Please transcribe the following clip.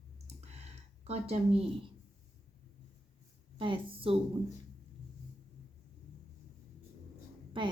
ก็จะมี 80